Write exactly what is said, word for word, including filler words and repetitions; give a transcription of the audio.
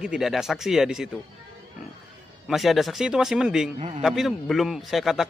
Tidak ada saksi ya di situ. Masih ada saksi itu masih mending. Mm-mm. Tapi itu belum saya katakan.